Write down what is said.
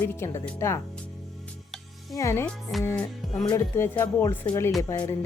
ഇരിക്കേണ്ടത് കേട്ടോ. ഞാൻ നമ്മളെടുത്ത് വെച്ച ആ ബോൾസുകളില്ലേ, പയറിന്റെ.